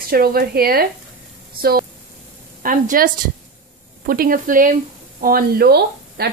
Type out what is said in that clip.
Over here. So I'm just putting a flame on low. That